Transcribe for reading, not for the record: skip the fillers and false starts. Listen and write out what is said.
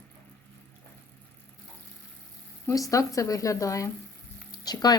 Ось так це виглядає. Чекаємо.